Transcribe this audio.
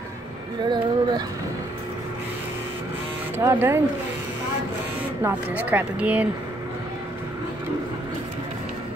God dang. Not this crap again.